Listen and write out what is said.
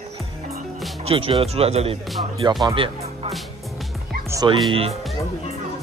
就觉得住在这里比较方便，所以。